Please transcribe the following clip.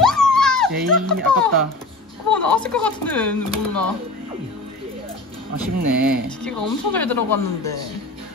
에이, 아깝다. 나왔을 것 같은데 뭔가. 아쉽네. 집게가 엄청 잘 들어갔는데.